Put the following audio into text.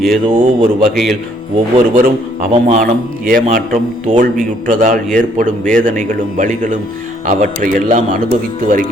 ஏதோ ஒரு வகையில் ஒவ்வொருவரும் அவமானம், ஏமாற்றம், தோல்வியுற்றதால் ஏற்படும் வேதனைகளும் வலிகளும் அவற்றையெல்லாம் அனுபவித்து.